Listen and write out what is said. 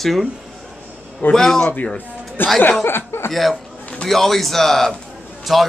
Soon? Or do you love the Earth? I don't. Yeah, we always talk.